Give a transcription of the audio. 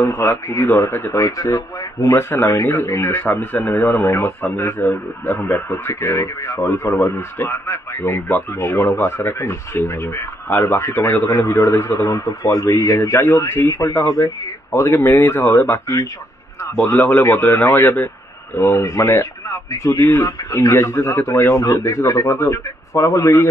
করা খুবই দরকার, যেটা হচ্ছে বুমরা স্যার নামেনি, সামি স্যার নেমেছে, মানে মোহাম্মদ সামি স্যার এখন ব্যাট করছে। তো sorry for my mistake. এবং বাকি ভগবানের উপর আশা রাখা নিশ্চয়ই হবে। আর বাকি তোমরা যতক্ষণ ভিডিওটা দেখছো ততক্ষণ তো ফল বেরিয়ে গেছে। যাই হোক, যেই ফলটা হবে আমাদেরকে মেনে নিতে হবে, বাকি বদলা হলে বদলে নেওয়া যাবে। এবং মানে যদি ইন্ডিয়া জিতে থাকে, তোমরা যেমন দেখছো ততক্ষণ তো ফলাফল বেরিয়ে গেছে।